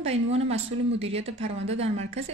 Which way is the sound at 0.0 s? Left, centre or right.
Centre.